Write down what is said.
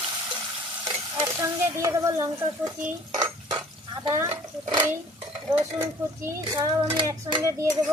একসঙ্গে দিয়ে দেবো লঙ্কা কুচি, আদা কুচি, রসুন কুচি, সব আমি একসঙ্গে দিয়ে দেবো।